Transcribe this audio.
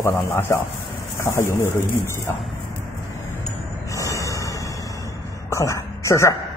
把它拿下，看还有没有这个运气啊！看看试试。